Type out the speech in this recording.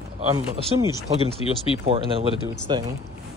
I'm assuming you just plug it into the USB port and then let it do its thing.